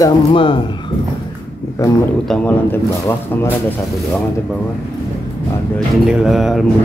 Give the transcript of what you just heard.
Utama. Ini kamar utama lantai bawah, kamar ada satu doang lantai bawah. Ada jendela.